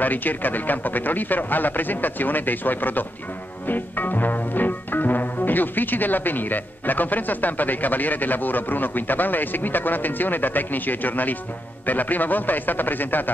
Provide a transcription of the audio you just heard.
La ricerca del campo petrolifero alla presentazione dei suoi prodotti. Gli uffici dell'Avvenire. La conferenza stampa del Cavaliere del Lavoro Bruno Quintavalle è seguita con attenzione da tecnici e giornalisti. Per la prima volta è stata presentata